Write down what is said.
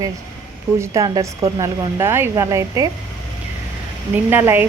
Poojitha_Nalgonda. ఇవాళ అయితే నిన్న లైవ్.